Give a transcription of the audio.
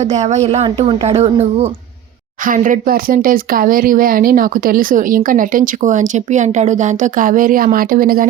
దేవ ఇలా అంటూ ఉంటాడు, నువ్వు 100% కావేరివే అని నాకు తెలుసు, ఇంకా నటించుకో అని చెప్పి అంటాడు. దాంతో కావేరి ఆ మాట వినగానే.